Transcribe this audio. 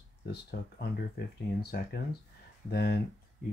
This took under 15 seconds. Then you